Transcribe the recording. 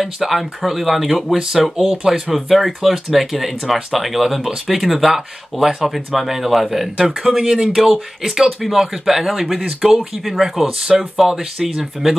Bench that I'm currently lining up with, so all players who are very close to making it into my starting 11. But speaking of that, let's hop into my main 11. So coming in in goal, it's got to be Marcus Bettinelli with his goalkeeping record so far this season for